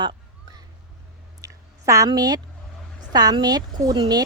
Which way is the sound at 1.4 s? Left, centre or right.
Centre.